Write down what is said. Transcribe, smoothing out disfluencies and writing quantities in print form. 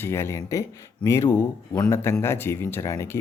చేయాలి అంటే మీరు ఉన్నతంగా జీవించడానికి.